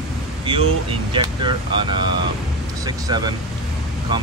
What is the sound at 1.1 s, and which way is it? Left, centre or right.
Speech, centre.